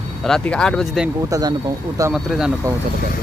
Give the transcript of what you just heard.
रातिको 8 बजीदेखिको उता मात्रै जानु पाउँछ तपाईँहरू।